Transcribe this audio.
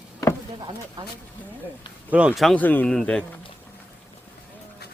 내가 안 해도 되네. 그럼 장성이 있는데.